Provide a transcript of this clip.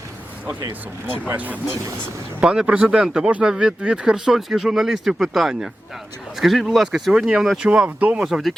Okay, so more questions. Пане президенте, можна від херсонських журналістів питання? Скажіть, будь ласка, сьогодні я ночував вдома завдяки.